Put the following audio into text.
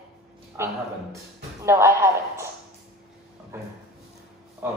I haven't. No, I haven't. Okay.